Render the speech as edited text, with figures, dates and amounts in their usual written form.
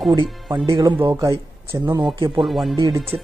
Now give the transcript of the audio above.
കൂടി വണ്ടികളും ബ്ലോക്കായി. ചെന്ന് നോക്കിയപ്പോൾ വണ്ടിയിടിച്ച്.